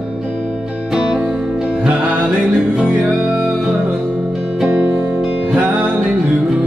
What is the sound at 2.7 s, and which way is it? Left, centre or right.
Music, right.